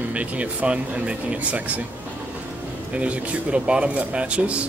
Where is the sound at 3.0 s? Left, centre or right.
Centre.